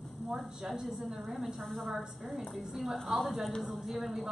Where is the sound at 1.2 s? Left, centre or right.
Right.